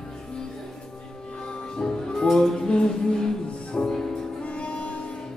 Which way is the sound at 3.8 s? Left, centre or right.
Left.